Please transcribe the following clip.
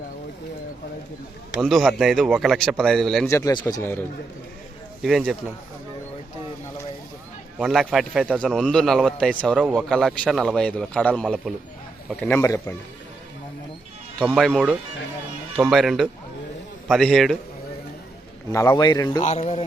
1.15, 1,15,000. ఎన్ని జతలు వేసుకొచ్చినావు ఈరోజు? ఇవేం చెప్పినాం? 1,45,000, 1,45,000, 1,45,000. కడాలు మలపులు. ఓకే, నెంబర్ చెప్పండి. 93 92 17 42.